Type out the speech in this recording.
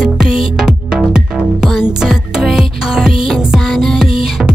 The beat. 1, 2, 3, party insanity.